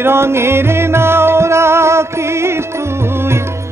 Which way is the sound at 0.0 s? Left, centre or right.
Right.